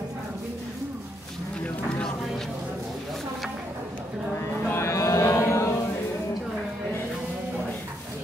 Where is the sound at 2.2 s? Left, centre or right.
Centre.